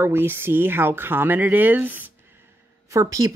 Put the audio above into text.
We see how common it is for people.